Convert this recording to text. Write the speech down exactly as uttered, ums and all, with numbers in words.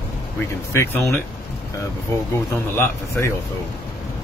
we can fix on it uh, before it goes on the lot for sale. So.